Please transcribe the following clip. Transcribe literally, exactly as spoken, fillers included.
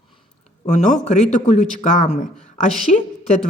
Воно вкрито колючками. А ще ця